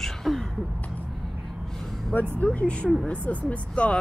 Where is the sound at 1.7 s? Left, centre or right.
Centre.